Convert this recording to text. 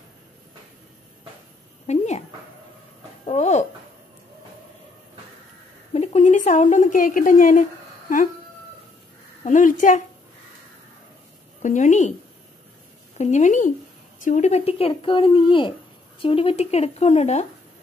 കുഞ്ഞ, ഓ എന്റെ കുഞ്ഞിന്റെ സൗണ്ട് ഒന്ന് കേക്കട്ടെ ഞാന്. ആ ഒന്ന് വിളിച്ചാ. കുഞ്ഞുമണി, കുഞ്ഞുമണി, ചൂട് പറ്റി കിടക്കുവാണ് നീയേ, ചൂട് പറ്റി കിടക്കുവാണോടാ.